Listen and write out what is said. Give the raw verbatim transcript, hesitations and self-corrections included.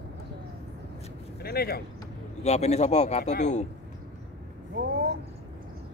Ini nih, Jong. Iku H P-ne sapa? Katut tuh.